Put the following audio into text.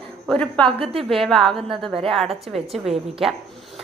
ഒരു പകുതി വേവാകുന്നത് വരെ അടച്ചു വെച്ച് വേവിക്കാം.